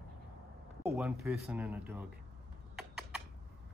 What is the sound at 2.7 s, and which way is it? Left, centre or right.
Typing, centre.